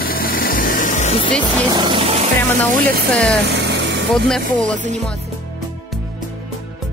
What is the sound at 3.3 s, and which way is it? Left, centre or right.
Vehicle, right.